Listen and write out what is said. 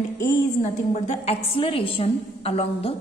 A is nothing but the acceleration along the